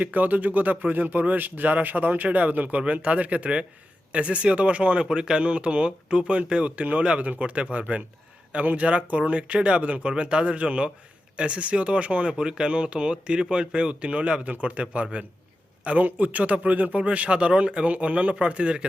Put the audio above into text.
শিক্ষাগত যোগ্যতা প্রয়োজন পড়বে যারা সাধারণ ট্রেডে আবেদন করবেন তাদের ক্ষেত্রে এসএসসি অথবা সমানের পরীক্ষায় ন্যূনতম 2 পয়েন্ট পেয়ে উত্তীর্ণ হলে আবেদন করতে পারবেন এবং যারা করণিক ট্রেডে আবেদন করবেন তাদের জন্য এসএসসি অথবা সমানের পরীক্ষায় ন্যূনতম 3 পয়েন্ট পেয়ে উত্তীর্ণ হলে আবেদন করতে পারবেন। এবং উচ্চতা প্রয়োজন পড়বে সাধারণ এবং অন্যান্য প্রার্থীদের।